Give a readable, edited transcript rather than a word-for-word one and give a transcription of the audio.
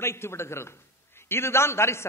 உடைத்து விடுகிறது. இதுதான் தரிசனம்.